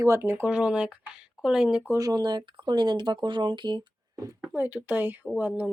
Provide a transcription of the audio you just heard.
Ładny korzonek, kolejny korzonek, kolejne dwa korzonki. No i tutaj ładną.